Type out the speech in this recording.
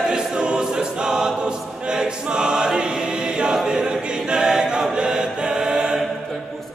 Christus est natus, ex Maria Virgine gaudete. Tempus.